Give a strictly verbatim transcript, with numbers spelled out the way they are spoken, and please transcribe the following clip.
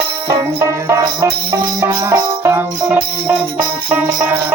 চ্যাংড়া বানিয়া হাউসে।